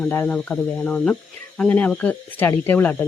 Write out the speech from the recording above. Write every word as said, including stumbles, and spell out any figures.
ഉണ്ടായിരുന്നു അവൾക്കത് വേണമെന്ന്. അങ്ങനെ അവൾക്ക് സ്റ്റഡി ടേബിളാട്ടോ.